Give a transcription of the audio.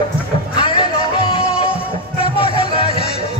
Oil ପ୍ରେମ ହେଲା।